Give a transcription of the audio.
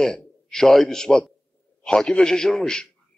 Şahit ispat. Hakim de şaşırmış.